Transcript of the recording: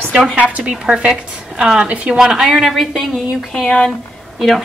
Don't have to be perfect. If you want to iron everything, you can. You don't.